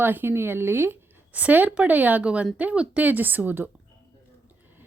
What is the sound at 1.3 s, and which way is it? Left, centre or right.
Speech, right.